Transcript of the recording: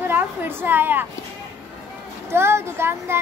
राम फिर से आया तो दुकानदार।